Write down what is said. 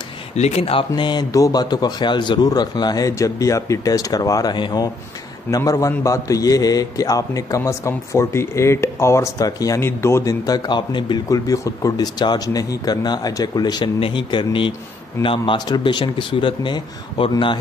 लेकिन आपने दो बातों का ख्याल ज़रूर रखना है जब भी आप ये टेस्ट करवा रहे हों। नंबर 1 बात तो ये है कि आपने कम अज़ कम 48 आवर्स तक यानी 2 दिन तक आपने बिल्कुल भी ख़ुद को डिस्चार्ज नहीं करना, एजैकुलेशन नहीं करनी, ना मास्टरबेशन की सूरत में और ना।